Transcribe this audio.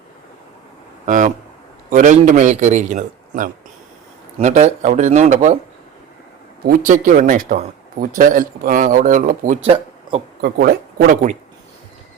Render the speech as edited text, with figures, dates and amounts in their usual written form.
ഉരലിന്റെ മേളിൽ കയറിയിരിക്കുന്നത് എന്നാണ്. എന്നിട്ട് അവിടെ ഇരുന്നുകൊണ്ടപ്പോൾ പൂച്ചയ്ക്ക് വെണ്ണ ഇഷ്ടമാണ്. പൂച്ച, അവിടെയുള്ള പൂച്ച ഒക്കെ കൂടെ കൂടി.